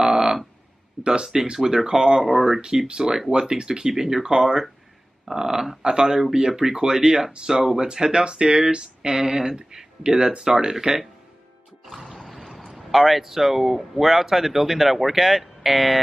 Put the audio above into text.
does things with their car or keeps, like what things to keep in your car. I thought it would be a pretty cool idea. So let's head downstairs and get that started, okay? All right, so we're outside the building that I work at, and